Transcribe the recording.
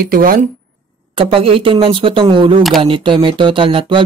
81. Kapag 18 months mo itong hulugan, ito ay may total na 12.